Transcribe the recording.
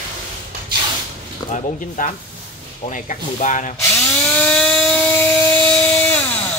Rồi 498. Con này cắt 13 nè.